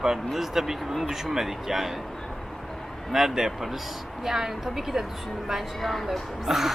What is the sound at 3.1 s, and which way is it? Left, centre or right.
Speech, centre.